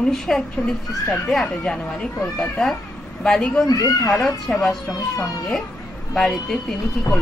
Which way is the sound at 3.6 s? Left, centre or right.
Left.